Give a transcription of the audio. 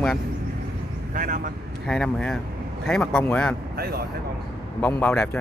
Anh? 2 năm anh. 2 năm rồi ha. Thấy mặt bông rồi anh? Thấy rồi, thấy bông. Bông bao đẹp cho.